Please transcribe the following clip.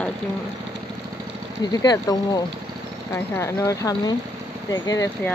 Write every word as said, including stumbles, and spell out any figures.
ဒီဒီတကက်သုံးဖို့ကိုင်ထားအနော်ရထာမင်းတည်ခဲ့တဲ့ဖရာ။